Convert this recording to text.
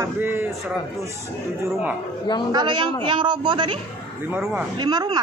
Lebih 107 rumah. Kalau yang roboh tadi? 5 rumah. 5 rumah.